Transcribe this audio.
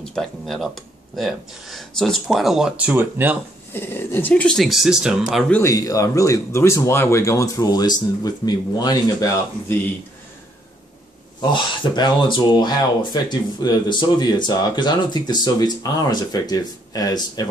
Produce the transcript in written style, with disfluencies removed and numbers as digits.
Backing that up there. So it's quite a lot to it. Now, it's an interesting system. I really, the reason why we're going through all this and with me whining about the balance or how effective the Soviets are, because I don't think the Soviets are as effective as everyone.